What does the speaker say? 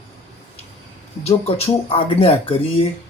જો કછુ આજ્ઞા કરીએ.